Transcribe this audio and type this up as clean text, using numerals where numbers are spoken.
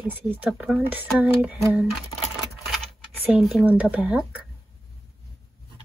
This is the front side and same thing on the back.